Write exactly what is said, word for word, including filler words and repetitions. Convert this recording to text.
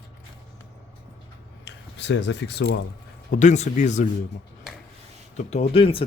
Все, зафіксували. Один собі ізолюємо. Тобто один це.